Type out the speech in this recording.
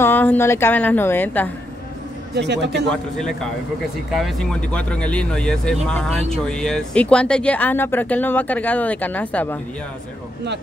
No, no le caben las 90. Yo siento que no. 54 sí le cabe, porque si cabe 54 en el hino y ese es más ancho y es... ¿Y cuántas lleva? Ah, no, pero que él no va cargado de canasta, va. Iría a cero. No.